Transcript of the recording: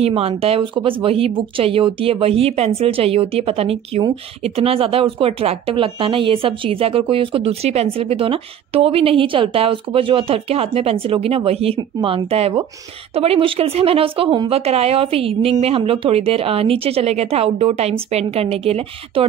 मानता है, उसको बस वही बुक चाहिए होती है, वही पेंसिल चाहिए होती है। पता नहीं क्यों इतना ज़्यादा उसको अट्रैक्टिव लगता है ना ये सब चीज़ें। अगर कोई उसको दूसरी पेंसिल भी दो ना तो भी नहीं चलता है उसको, बस जो अथर्व के हाथ में पेंसिल होगी ना वही मांगता है वो। तो बड़ी मुश्किल से मैंने उसको होमवर्क कराया और फिर इवनिंग में हम लोग थोड़ी देर नीचे चले गए थे outdoor time spend करने के लिए। तो।